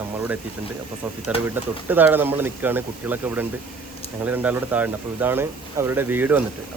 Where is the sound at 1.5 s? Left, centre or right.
Centre.